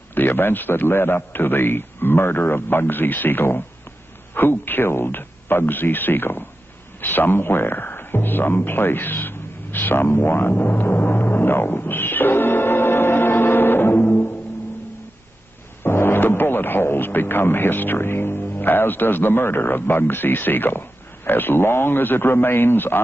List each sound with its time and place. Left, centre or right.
0.1 s a man's voice: left
7.0 s a sound: left
15.8 s speech: left